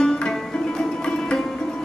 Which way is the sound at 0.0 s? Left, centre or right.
Centre.